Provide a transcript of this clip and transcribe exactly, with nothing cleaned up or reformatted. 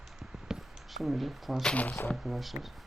Şimdilik kalsın orası arkadaşlar.